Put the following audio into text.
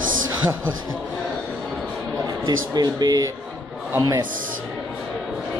So this will be a mess.